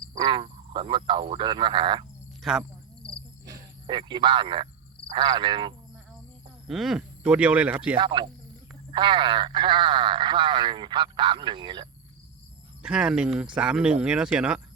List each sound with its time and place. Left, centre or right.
0.2 s speech: right
2.4 s cricket: centre
3.4 s speech: centre
6.7 s speech: centre
7.9 s speech: right
12.8 s speech: centre